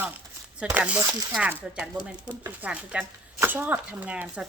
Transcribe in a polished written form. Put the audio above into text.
อง สาวจันบ่ขี้คร้าน สาวจันบ่แม่นคนขี้คร้าน สาวจันชอบทำงาน สาว